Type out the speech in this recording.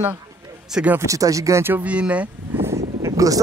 Você ganhou o tá gigante, eu vi, né? Gostou?